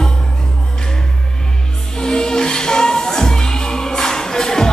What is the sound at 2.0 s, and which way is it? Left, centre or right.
Music, centre.